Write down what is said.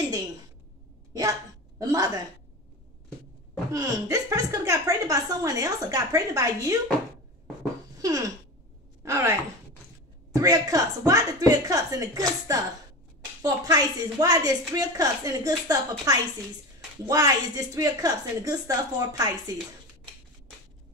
Ending. Yep, the mother. This person could have got pregnant by someone else or got pregnant by you. All right. Three of Cups. Why the Three of Cups and the good stuff for Pisces? Why this Three of Cups and the good stuff for Pisces? Why is this Three of Cups and the good stuff for Pisces?